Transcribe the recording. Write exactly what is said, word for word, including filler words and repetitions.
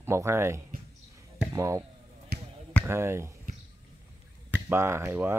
Một hai, một hai, ba, hay quá.